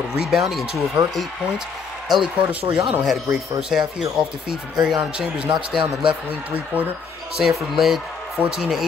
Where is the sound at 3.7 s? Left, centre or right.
Centre.